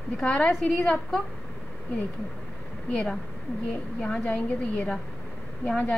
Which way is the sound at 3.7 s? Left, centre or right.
Left.